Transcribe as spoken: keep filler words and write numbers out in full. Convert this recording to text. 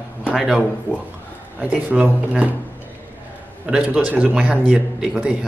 Hai đầu của Active Flow như này. Ở đây chúng tôi sử dụng máy hàn nhiệt để có thể.